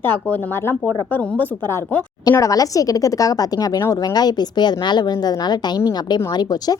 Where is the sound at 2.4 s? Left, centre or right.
Left.